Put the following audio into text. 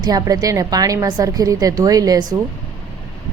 આપણે તેને પાણીમાં સરખી રીતે ધોઈ લેશું.